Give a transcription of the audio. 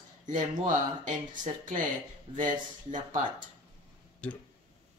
Le moule encerclé vers la pâte.